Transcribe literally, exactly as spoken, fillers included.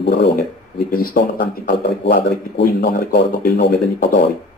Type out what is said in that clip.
Burrone. Vi esistono tanti altri quadri di cui non ricordo il nome degli autori.